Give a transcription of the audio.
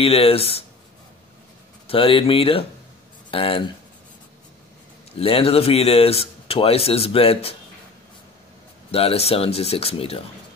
Is 38 meter and length of the field is twice its breadth, that is 76 meter.